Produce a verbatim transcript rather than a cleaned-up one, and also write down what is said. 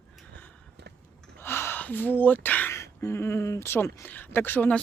Вот. М, Що? Так що у нас.